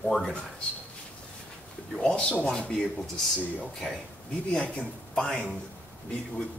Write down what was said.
Organized. But you also want to be able to see, okay, maybe I can find, with